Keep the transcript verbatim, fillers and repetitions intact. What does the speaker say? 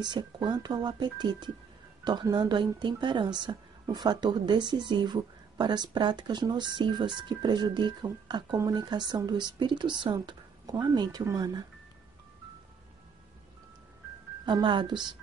Quanto ao apetite, tornando a intemperança um fator decisivo para as práticas nocivas que prejudicam a comunicação do Espírito Santo com a mente humana. Amados,